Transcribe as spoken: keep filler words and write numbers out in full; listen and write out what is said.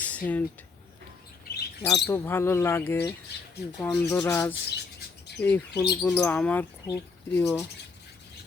Saint এত ভালো লাগে, গন্ধরাজ। এই ফুলগুলো আমার খুব প্রিয়।